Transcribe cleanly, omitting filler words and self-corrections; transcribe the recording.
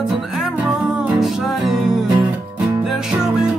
And emerald shining, they're showing.